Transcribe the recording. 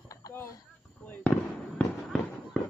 Go, please.